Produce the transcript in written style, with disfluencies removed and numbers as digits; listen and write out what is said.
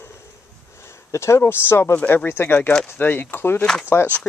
The total sum of everything I got today, including the flat screen.